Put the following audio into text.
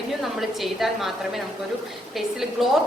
നമ്മൾ ചെയ്താൽ മാത്രമേ നമുക്കൊരു ഫേസിൽ ഗ്ലോ.